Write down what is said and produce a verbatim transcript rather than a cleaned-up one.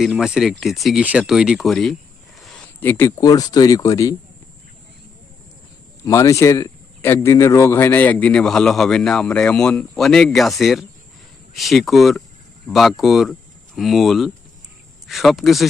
তিন মাসের একটি চিকিৎসা তৈরি করি, একটি কোর্স তৈরি করি। মানুষের একদিনে রোগ হয় না, একদিনে ভালো হবে না। আমরা এমন অনেক গাছের শিকড়, বাকড়, মূল সব কিছু।